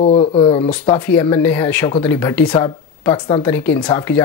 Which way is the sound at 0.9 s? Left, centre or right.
Centre.